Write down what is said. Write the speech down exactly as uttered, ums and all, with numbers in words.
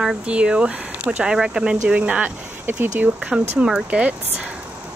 Our view, which I recommend doing that if you do come to markets.